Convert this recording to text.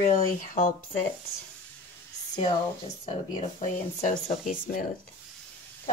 Really helps it seal just so beautifully and so silky smooth.